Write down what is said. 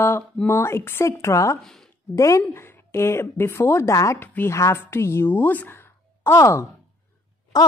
M, etc., then before that we have to use a.